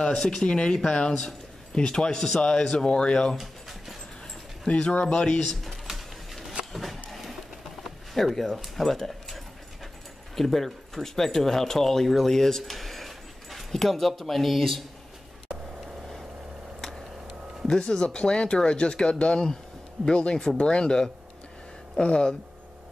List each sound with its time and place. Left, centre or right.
0.0 s speech: left
3.3 s a sound: centre
4.6 s speech: left
5.4 s a sound: centre
7.8 s speech: centre
17.6 s speech: centre